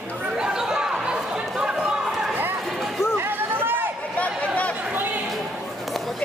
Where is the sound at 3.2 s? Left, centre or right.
Right.